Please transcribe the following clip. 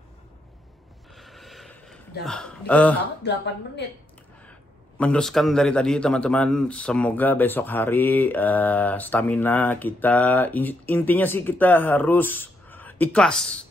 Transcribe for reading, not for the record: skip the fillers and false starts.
Udah dikit banget, 8 menit. Meneruskan dari tadi teman-teman, semoga besok hari stamina kita, intinya sih kita harus ikhlas.